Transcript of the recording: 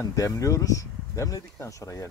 Demliyoruz. Demledikten sonra yerine